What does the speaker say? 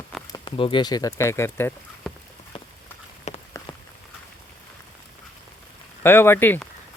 बघूया शेतात काय करतायत. अयो पाटील.